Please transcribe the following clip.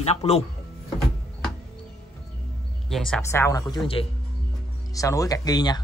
Inox luôn. Dàn sạp sau nè cô chú anh chị. Sau núi gạt ghi nha.